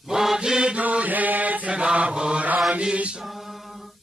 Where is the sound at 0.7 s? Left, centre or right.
Right.